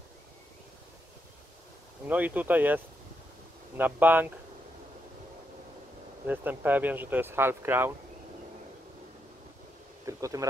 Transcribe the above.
No i tutaj jest na bank. Jestem pewien, że to jest half crown. Tylko tym